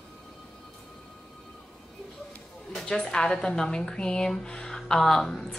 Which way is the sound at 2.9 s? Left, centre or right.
Centre.